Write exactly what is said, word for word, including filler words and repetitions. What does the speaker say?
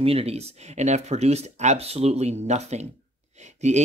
Communities and have produced absolutely nothing. The